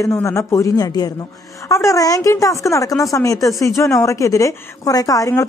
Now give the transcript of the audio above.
എന്ന് പറഞ്ഞാൽ പൊരിഞ്ഞടിയായിരുന്നു. അവിടെ റാങ്കിങ് ടാസ്ക് നടക്കുന്ന സമയത്ത് സിജോ നോറയ്ക്കെതിരെ കുറെ കാര്യങ്ങൾ